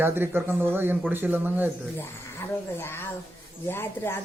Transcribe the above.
ಜಾತ್ರೆಗೆ ಕರ್ಕೊಂಡು ಹೋದಾಗ ಏನು ಕೊಡಿಸಿಲ್ಲ ಅಂದಂಗೆ ಆಯ್ತು. ಯಾರು ಯಾವ ಜಾತ್ರೆ.